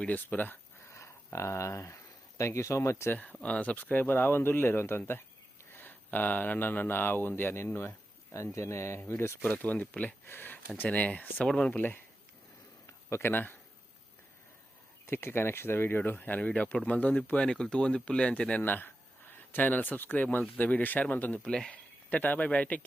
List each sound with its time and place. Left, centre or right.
0.0 s speech: left
0.9 s a sound: left
2.4 s speech: left
3.4 s speech: left
9.4 s speech: left
10.2 s speech: left
10.8 s speech: left
11.4 s speech: centre
13.2 s speech: left
15.0 s speech: left; by 18.6 s centre
18.6 s speech: left
21.3 s speech: centre
22.1 s speech: left